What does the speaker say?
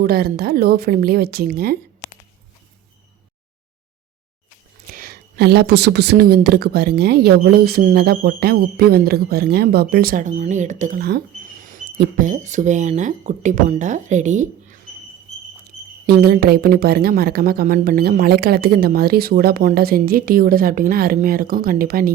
சூடாக இருந்தால் லோ ஃப்ளேம்லேயே வச்சுங்க. நல்லா புசு புசுன்னு வெந்திருக்கு பாருங்கள். எவ்வளோ சின்னதாக போட்டேன், உப்பி வந்திருக்கு பாருங்கள். பபுள்ஸ் அடங்கணும்னு எடுத்துக்கலாம். இப்போ சுவையான குட்டி போண்டா ரெடி. நீங்களும் ட்ரை பண்ணி பாருங்கள். மறக்காமல் கமெண்ட் பண்ணுங்கள். மழைக்காலத்துக்கு இந்த மாதிரி சூடாக போண்டா செஞ்சு டீ கூட சாப்பிட்டிங்கன்னா அருமையாக இருக்கும். கண்டிப்பாக.